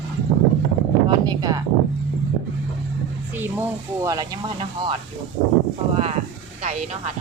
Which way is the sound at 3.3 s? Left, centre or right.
Centre.